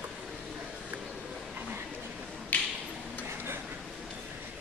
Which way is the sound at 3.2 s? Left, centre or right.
Right.